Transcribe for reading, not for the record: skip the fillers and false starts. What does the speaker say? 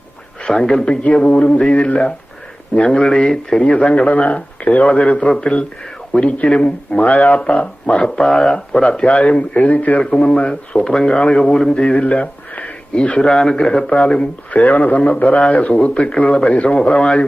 സങ്കല്പിക്കുക പോലും ചെയ്തില്ല. ഞങ്ങളുടെ ചെറിയ സംഘടന കേരള ചരിത്രത്തിൽ ഒരിക്കലും മായാത്ത മഹത്തായ ഒരധ്യായം എഴുതി ചേർക്കുമെന്ന് സ്വപ്നം കാണുക പോലും ചെയ്തില്ല. ഈശ്വരാനുഗ്രഹത്താലും സേവന സന്നദ്ധരായ സുഹൃത്തുക്കളുടെ പരിശ്രമഫലമായും.